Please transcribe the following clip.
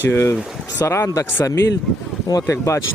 Саранда, Ксаміль. От як бачите.